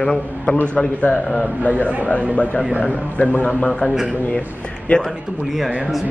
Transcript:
Memang perlu sekali kita belajar Al-Quran, membaca Al-Quran dan mengamalkannya tentunya ya. Quran itu mulia ya.